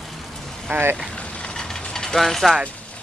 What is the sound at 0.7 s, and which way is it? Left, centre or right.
Speech, right.